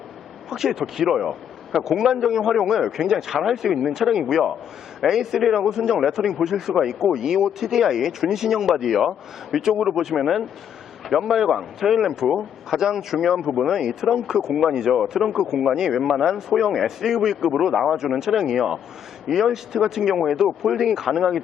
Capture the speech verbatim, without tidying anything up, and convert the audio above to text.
확실히 더 길어요. 그러니까 공간적인 활용을 굉장히 잘 할 수 있는 차량이고요. 에이쓰리라고 순정 레터링 보실 수가 있고 이오 티디아이 준신형 바디요. 위쪽으로 보시면은 연발광, 테일 램프, 가장 중요한 부분은 이 트렁크 공간이죠. 트렁크 공간이 웬만한 소형 에스유브이급으로 나와주는 차량이에요. 이 열 시트 같은 경우에도 폴딩이 가능하기